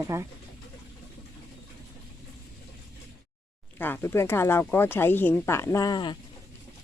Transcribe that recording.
นะคะ ค่ะเพื่อนๆค่ะเราก็ใช้หินปะหน้า